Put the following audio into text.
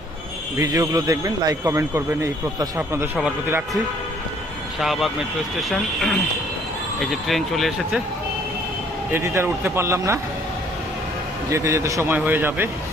ভিডিওগুলো দেখবেন, like comment করবেন, এই প্রত্যাশা আপনাদের সবার প্রতি রাখছি। শাহবাগ metro station, এই যে ট্রেন চলে এসেছে, এটিতে আর উঠতে পারলাম না, যেতে যেতে সময় হয়ে যাবে।